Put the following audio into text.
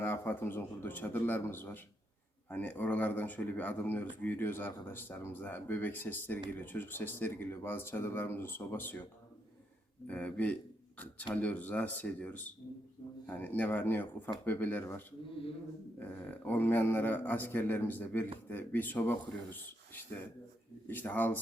AFAD'ımızın kurduğu çadırlarımız var. Hani oralardan şöyle bir adımlıyoruz, bir yürüyoruz arkadaşlarımıza. Bebek sesleri geliyor, çocuk sesleri geliyor. Bazı çadırlarımızın sobası yok. Bir çalıyoruz, rahatsız ediyoruz. Hani ne var ne yok, ufak bebeler var. Olmayanlara askerlerimizle birlikte bir soba kuruyoruz. İşte halı.